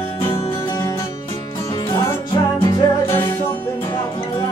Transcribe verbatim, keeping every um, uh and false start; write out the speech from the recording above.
I'm trying to tell you something about my life.